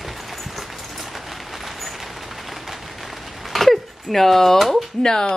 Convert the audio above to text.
No, no.